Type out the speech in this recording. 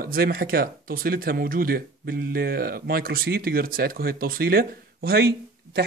زي ما حكى توصيلتها موجودة بال micro C، بتقدر تساعدكم هي التوصيله، وهي.